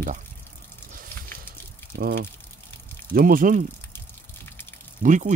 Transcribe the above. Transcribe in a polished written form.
연못은 물이 꼭.